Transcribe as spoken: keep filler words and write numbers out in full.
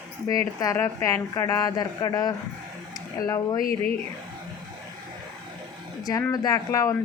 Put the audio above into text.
ಬೇಡ್ತಾರೆ. PAN card, Aadhaar card ಎಲ್ಲ ಒಯ್ಯಿರಿ. ಜನ್ಮ ದಾಖಲೆ ಒಂದು.